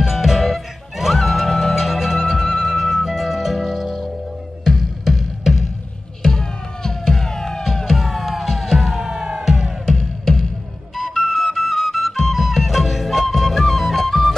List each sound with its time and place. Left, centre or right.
0.0 s music: centre
1.8 s music: centre
7.6 s music: centre
9.1 s music: centre
9.4 s music: centre
9.9 s music: centre